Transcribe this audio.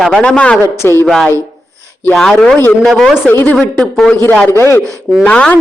கவனமாகச் செய்வாய். யாரோ என்னவோ செய்துவிட்டு போகிறார்கள், நான்